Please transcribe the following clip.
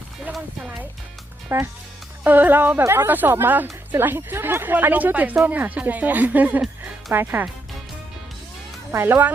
ระวังสไลด์ ไป เออ เราแบบเอากระสอบมาแล้วสไลด์อันนี้ชุดเก็บส้มค่ะ ชุดเก็บส้ม ไปค่ะ ไประวัง